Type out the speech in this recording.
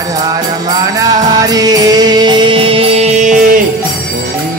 Radha Ramana Hari.